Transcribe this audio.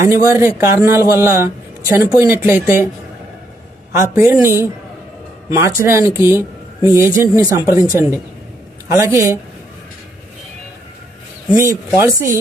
అనివార్య కారణాల వల్ల చనిపోయినట్లయితే ఆ పేరుని మార్చడానికి మీ ఏజెంట్ని సంప్రదించండి. అలాగే మీ పాలసీ.